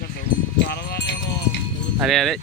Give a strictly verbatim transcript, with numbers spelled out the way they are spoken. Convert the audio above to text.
అదే అదే.